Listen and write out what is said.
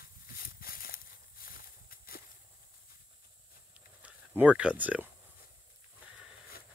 More kudzu.